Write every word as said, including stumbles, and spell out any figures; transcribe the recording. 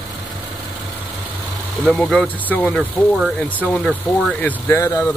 And then we'll go to cylinder four, and cylinder four is dead out of the